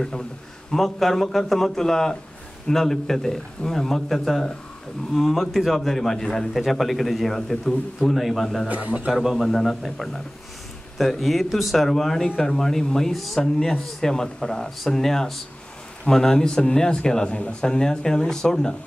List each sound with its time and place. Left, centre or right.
0.7 s a man's voice: centre
8.6 s a man's voice: right
9.1 s a man's voice: centre